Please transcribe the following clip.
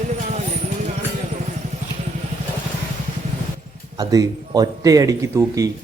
അത് ഒറ്റയടിക്ക് തൂക്കി.